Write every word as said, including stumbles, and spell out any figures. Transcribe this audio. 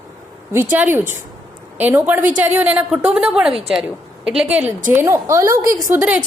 વિચાર્યું જ, એનું પણ વિચાર્યું અને એના કુટુંબનું પણ વિચાર્યું. એટલે કે જેનું અલૌકિક સુધરે.